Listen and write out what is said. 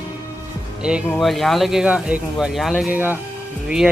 एक मोबाइल यहाँ लगेगा, एक मोबाइल यहाँ लगेगा।